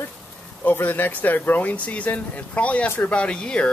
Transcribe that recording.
Over the next growing season, and probably after about a year.